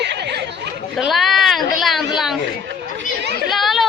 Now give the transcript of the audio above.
Telang, telang, telang. Telang lalu.